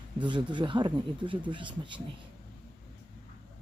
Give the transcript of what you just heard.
Дуже-дуже гарний і дуже-дуже смачний.